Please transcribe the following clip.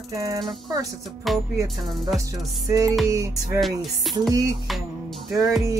And of course, it's appropriate. It's an industrial city. It's very sleek and dirty.